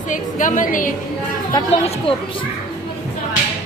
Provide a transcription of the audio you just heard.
Six, gaman ni. Tatlong scoops.